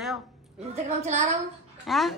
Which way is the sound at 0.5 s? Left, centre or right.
Centre.